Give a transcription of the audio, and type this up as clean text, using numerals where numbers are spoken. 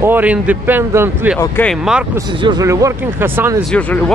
Or independently. Okay, Marcus is usually working, Hassan is usually